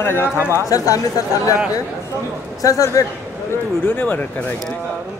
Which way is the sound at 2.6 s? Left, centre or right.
Left.